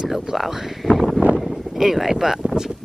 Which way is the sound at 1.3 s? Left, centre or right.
Centre.